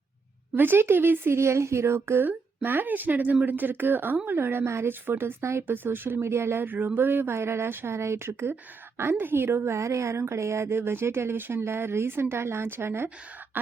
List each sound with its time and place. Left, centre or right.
0.5 s speech: right
2.6 s speech: right